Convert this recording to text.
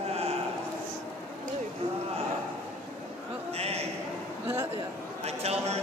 Leuk. Oh. Nee. Ja. I tell her.